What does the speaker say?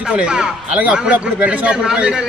లేదు. అలాగే అప్పుడప్పుడు బెల్ట్ షాపులపై.